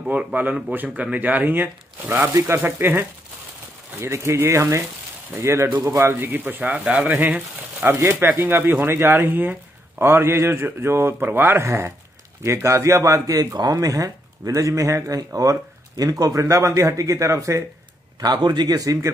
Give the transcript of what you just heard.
पालन पोषण करने जा रही हैं और आप भी कर सकते हैं। ये देखिए, ये हमने ये लड्डू गोपाल जी की प्रसाद डाल रहे हैं। अब ये पैकिंग अभी होने जा रही है। और ये जो परिवार है ये गाजियाबाद के एक गांव में है, विलेज में है कहीं, और इनको वृंदावन दी हट्टी की तरफ से ठाकुर जी की असीम।